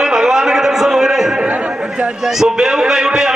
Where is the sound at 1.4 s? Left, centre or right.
Right.